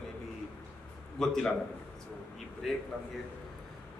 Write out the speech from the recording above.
May be ಗೊತ್ತಿಲ್ಲ ನನಗೆ. So ಈ ಬ್ರೇಕ್ ನಮಗೆ.